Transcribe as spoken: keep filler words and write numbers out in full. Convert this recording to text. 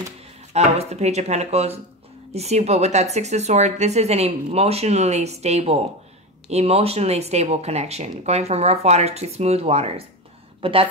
Uh, what's the Page of Pentacles? You see, but with that Six of Swords, this is an emotionally stable, emotionally stable connection, going from rough waters to smooth waters. But that's